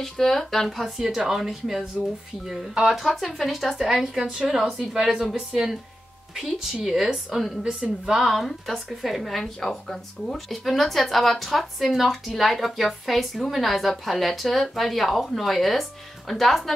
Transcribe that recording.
Dann passiert da auch nicht mehr so viel. Aber trotzdem finde ich, dass der eigentlich ganz schön aussieht, weil der so ein bisschen peachy ist und ein bisschen warm. Das gefällt mir eigentlich auch ganz gut. Ich benutze jetzt aber trotzdem noch die Light Up Your Face Luminizer Palette, weil die ja auch neu ist. Und da ist